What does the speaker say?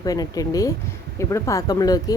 అయిపోయినట్టండి. ఇప్పుడు పాకంలోకి.